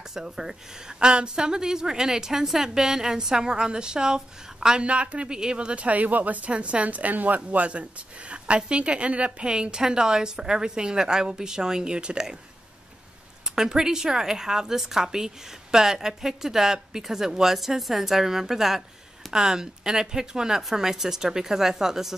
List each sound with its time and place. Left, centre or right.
0.1 s a woman's voice: centre
4.8 s a woman's voice: right
5.8 s a woman's voice: right
6.5 s a woman's voice: right
13.6 s a woman's voice: centre